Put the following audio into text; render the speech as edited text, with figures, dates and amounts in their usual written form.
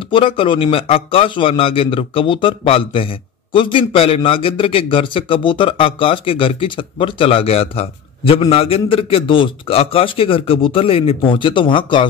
पूरा कॉलोनी में आकाश व नागेंद्र कबूतर पालते हैं। कुछ दिन पहले नागेंद्र के घर से कबूतर आकाश के घर की छत पर चला गया था। जब नागेंद्र के दोस्त आकाश के घर कबूतर लेने पहुंचे तो वहां आकाश।